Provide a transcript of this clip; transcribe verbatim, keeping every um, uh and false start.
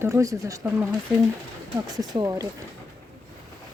Дорозі зайшла в магазин аксесуарів.